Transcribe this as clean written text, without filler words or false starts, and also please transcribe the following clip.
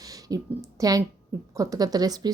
కొత్త కొత్త రెసిపీస్.